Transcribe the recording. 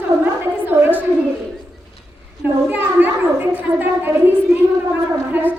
त्याचे संरक्षण होते. नव्हते आमदार, नव्हते खासदार, तरीही सुखी होता माझा महाराष्ट्र.